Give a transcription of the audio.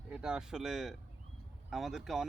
এটা আসলে আমাদেরকে অনেক।